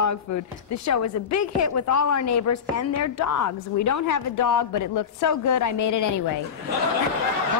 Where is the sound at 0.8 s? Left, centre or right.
Left.